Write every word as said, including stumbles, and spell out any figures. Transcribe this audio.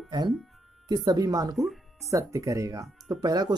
N के सभी मान को सत्य करेगा। तो पहला क्वेश्चन।